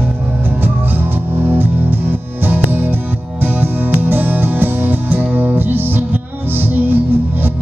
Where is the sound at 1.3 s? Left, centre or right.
Right.